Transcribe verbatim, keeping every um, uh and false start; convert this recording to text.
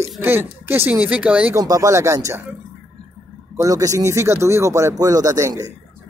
¿Qué, qué significa venir con papá a la cancha? Con lo que significa tu viejo para el pueblo tatengue.